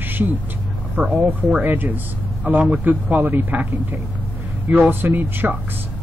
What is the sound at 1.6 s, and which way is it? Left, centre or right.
A man's voice, right.